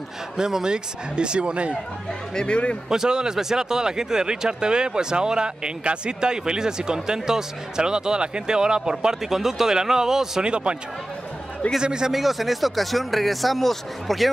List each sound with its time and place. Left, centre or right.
0.4 s speech: centre
2.3 s a man's voice: left
2.9 s speech: centre
10.5 s speech: right
11.8 s speech: centre
12.1 s speech: centre